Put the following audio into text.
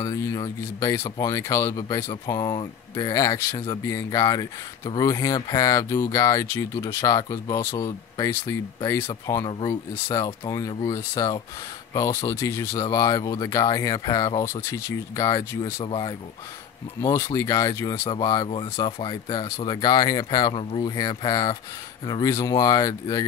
You know, just based upon their colors, but based upon their actions of being guided. The root hand path do guide you through the chakras, but also basically based upon the root itself, only the root itself, but also teach you survival. The God hand path also teach you, guide you in survival. Mostly guide you in survival and stuff like that. So the God hand path and the root hand path, and the reason why